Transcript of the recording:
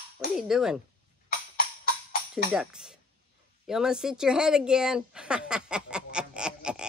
What are you doing? Two ducks. You almost hit your head again.